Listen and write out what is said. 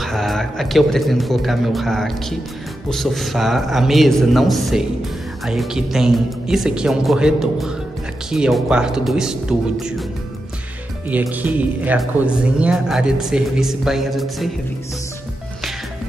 Aqui eu pretendo colocar meu rack, o sofá, a mesa, não sei. Aí aqui tem... Isso aqui é um corredor. Aqui é o quarto do estúdio. E aqui é a cozinha, área de serviço e banheiro de serviço.